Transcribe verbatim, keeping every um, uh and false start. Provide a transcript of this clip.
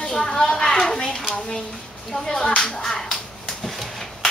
说很可爱。没好没。同学说很可爱哦。